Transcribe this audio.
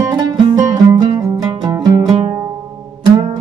(no speech)